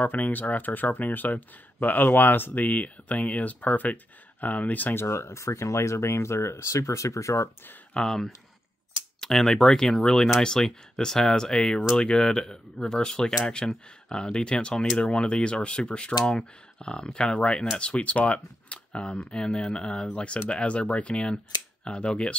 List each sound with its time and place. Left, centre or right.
0.0 s speech: left
4.9 s speech: left
7.9 s speech: centre